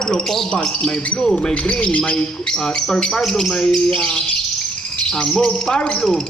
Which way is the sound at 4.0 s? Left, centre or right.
Left.